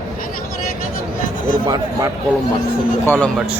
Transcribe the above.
Or but but কলম but সুন্দর। কলম বাট।